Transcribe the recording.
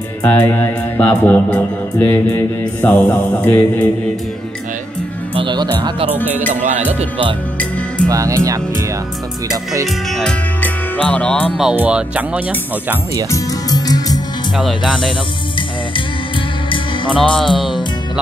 2 3 4 lên 6 lên. Đấy, mọi người có thể hát karaoke cái dòng loa này rất tuyệt vời và nghe nhạc thì cực kỳ là phê. Đấy. Loa của nó màu trắng thôi nhá, màu trắng thì theo thời gian đây nó.